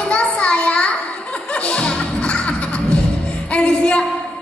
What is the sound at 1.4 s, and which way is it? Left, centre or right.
Music, left.